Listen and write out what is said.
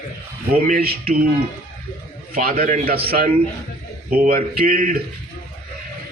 Homage to father and the son who were killed.